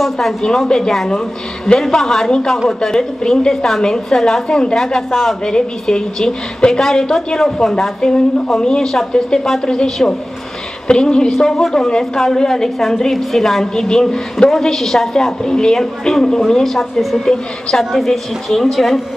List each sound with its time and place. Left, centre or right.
0.4 s a woman's voice: centre
11.3 s a woman's voice: centre